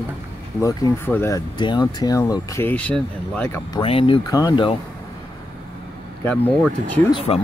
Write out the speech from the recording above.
Looking for that downtown location and like a brand new condo. Got more to choose from.